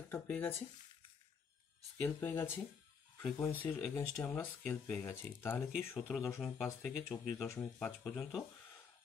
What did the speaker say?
একটা পেয়ে গেছি, স্কেল পেয়ে গেছি, ফ্রিকোয়েন্সির এগেনস্টে আমরা স্কেল পেয়ে গেছি। তাহলে কি 17.5 থেকে 24.5 পর্যন্ত।